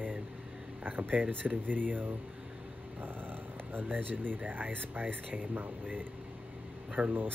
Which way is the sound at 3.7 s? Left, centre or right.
Right.